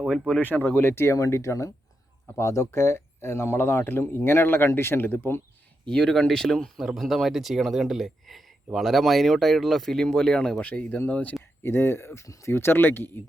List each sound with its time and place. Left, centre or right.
0.0 s speech: centre
0.4 s speech: left
0.8 s speech: left
5.9 s speech: centre
11.6 s speech: left